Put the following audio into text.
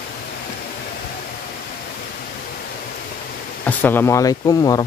Assalamualaikum.